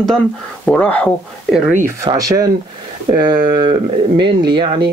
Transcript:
لندن وراحوا الريف عشان mainly يعني.